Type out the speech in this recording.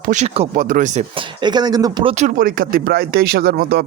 প্রশিক্ষক পদ রয়েছে। এখানে কিন্তু প্রচুর পরীক্ষার্থী, প্রায় 23,000 মতো।